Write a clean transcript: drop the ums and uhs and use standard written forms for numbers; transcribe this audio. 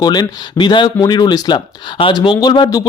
করলেন বিধায়ক মনিরুল ইসলাম। আজ মঙ্গলবার দুপুর।